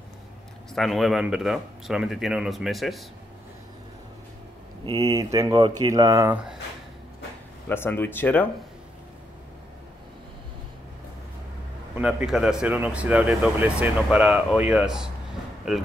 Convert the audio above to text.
Está nueva en verdad, solamente tiene unos meses. Y tengo aquí la sandwichera. Una pica de acero inoxidable doble seno para ollas, el